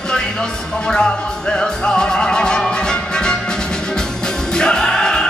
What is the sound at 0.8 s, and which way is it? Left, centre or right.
Music, centre.